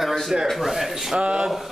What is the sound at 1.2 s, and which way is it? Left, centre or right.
Speech, right.